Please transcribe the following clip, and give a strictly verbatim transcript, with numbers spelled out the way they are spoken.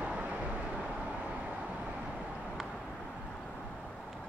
(no speech)